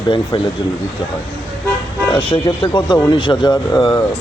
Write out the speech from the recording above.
Bank ফাইলের জন্য দিতে হয়। সেক্ষেত্রে কত 19,000।